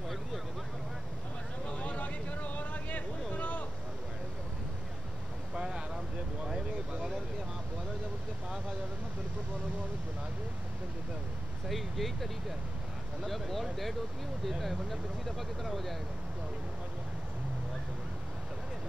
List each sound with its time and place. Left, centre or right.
1.8 s a sound: left
5.5 s vehicle: right
11.7 s speech: centre